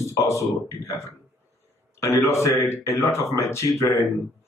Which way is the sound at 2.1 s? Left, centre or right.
Left.